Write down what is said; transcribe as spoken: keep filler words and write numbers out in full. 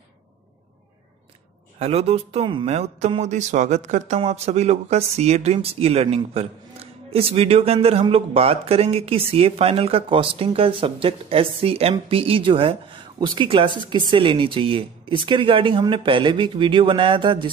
Hello दोस्तों, मैं उत्तम मोदी स्वागत करता हूं आप सभी लोगों का CA dreams e learning पर। इस वीडियो के अंदर हम लोग बात करेंगे कि सीए फाइनल का कॉस्टिंग का subject S C M P E जो है उसकी क्लासेस किससे लेनी चाहिए। इसके रिगार्डिंग हमने पहले भी एक वीडियो बनाया था। जिस।